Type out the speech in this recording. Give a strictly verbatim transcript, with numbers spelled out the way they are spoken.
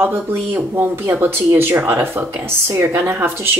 Probably won't be able to use your autofocus. So you're gonna have to shoot.